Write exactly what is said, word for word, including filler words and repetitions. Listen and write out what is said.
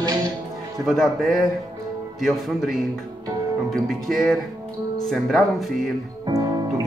Se vado a bere, ti offro un drink, rompi un bicchiere, sembrava un film. Tu.